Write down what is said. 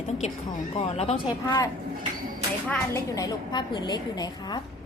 ต้องเก็บของก่อน เราต้องใช้ผ้า ไหนผ้าอันเล็กอยู่ไหนลูกผ้าผืนเล็กอยู่ไหนครับ